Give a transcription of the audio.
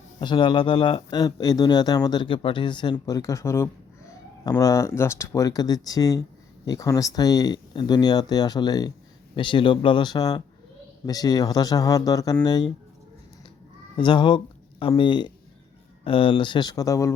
আসলে আল্লাহ তাআলা এই দুনিয়াতে আমাদেরকে পাঠিয়েছেন পরীক্ষা স্বরূপ। আমরা জাস্ট পরীক্ষা দিচ্ছি। এই ক্ষণস্থায়ী দুনিয়াতে আসলে বেশি লোভ লালসা, বেশি হতাশা হওয়ার দরকার নেই। যা হোক, আমি শেষ কথা বলবো।